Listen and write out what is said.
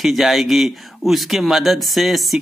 जाएगी। उसके मदद से।